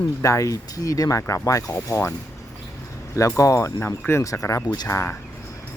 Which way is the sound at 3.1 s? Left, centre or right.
Left.